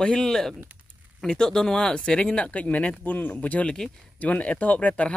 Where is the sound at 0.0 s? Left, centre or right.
Centre.